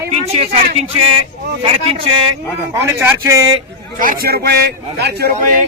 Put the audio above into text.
300, 350, 350, 375, 400 रुपये, 400 रुपये.